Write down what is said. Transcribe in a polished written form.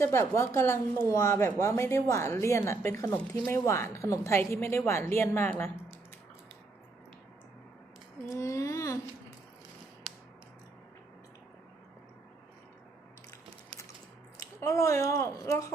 จะแบบว่ากำลังนัวแบบว่าไม่ได้หวานเลี่ยนอ่ะ เป็นขนมที่ไม่หวาน ขนมไทยที่ไม่ได้หวานเลี่ยนมากนะ อร่อยอ่ะราคา